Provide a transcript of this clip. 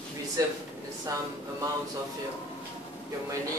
Reserve some amounts of your money.